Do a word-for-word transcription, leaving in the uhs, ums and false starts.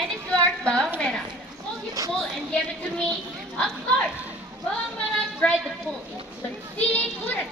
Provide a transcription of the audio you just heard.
And his Lord Bawang Merah. Hold your pole and give it to me. Of course. Bawang Merah tried to pull it, but she couldn't.